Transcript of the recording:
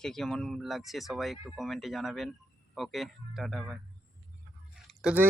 কেমন লাগছে সবাই একটু কমেন্টে জানাবেন। ওকে, টাটা, বাই। তো।